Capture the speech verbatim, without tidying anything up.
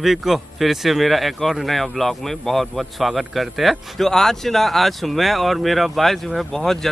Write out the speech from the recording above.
सभी को फिर से मेरा एक और नया ब्लॉग में बहुत बहुत स्वागत करते हैं। तो आज ना आज मैं और मेरा भाई जो है बहुत।